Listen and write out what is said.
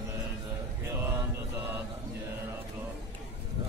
དགེ་བ་འདི་དག་ཐམས་ཅད་རབ་ཏུ།